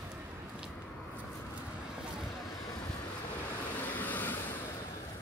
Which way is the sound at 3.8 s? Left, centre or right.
Left.